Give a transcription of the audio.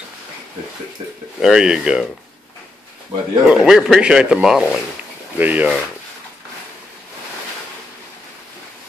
There you go. But the other Well, we appreciate the modeling. The.